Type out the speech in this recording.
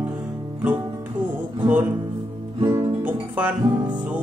ปลุกผู้คน ปลุกฝันสู่